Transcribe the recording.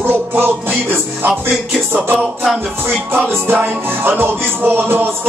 Corrupt world leaders. I think it's about time they freed Palestine and all these warlords.